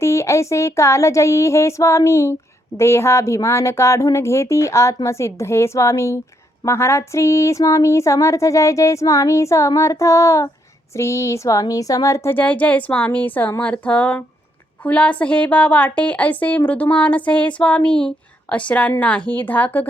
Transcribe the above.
ऐसे कालजयी हे स्वामी, देहाभिमान काढून घेती आत्मसिद्ध हे स्वामी. महाराज श्री स्वामी समर्थ जय जय स्वामी समर्थ. श्री स्वामी समर्थ जय जय स्वामी समर्थ. फुलास हेवा वाटे ऐसे मृदुमानस हे स्वामी, अश्रांनाही धाक.